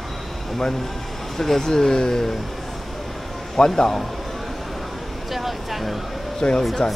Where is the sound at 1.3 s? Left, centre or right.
Centre.